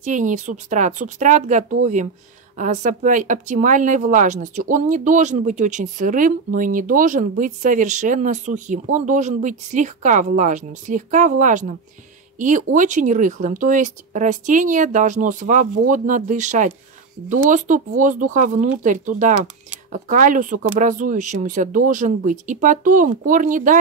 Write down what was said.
Растений в субстрат. Субстрат готовим с оптимальной влажностью. Он не должен быть очень сырым, но и не должен быть совершенно сухим. Он должен быть слегка влажным и очень рыхлым. То есть растение должно свободно дышать. Доступ воздуха внутрь, туда, к каллюсу, к образующемуся, должен быть. И потом корни